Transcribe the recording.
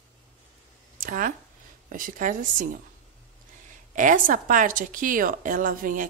Tá? Vai ficar assim, ó. Essa parte aqui, ó, ela vem